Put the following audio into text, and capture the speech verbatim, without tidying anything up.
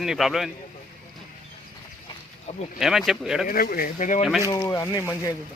నీ ప్రాబ్లం ఏంది? ఏమని చెప్పు. ఎడ పెద్ద మనిషి నువ్వు, అన్ని మంచిగా.